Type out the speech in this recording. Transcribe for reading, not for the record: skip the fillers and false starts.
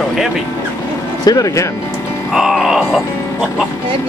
So heavy. Say that again. Oh. Heavy.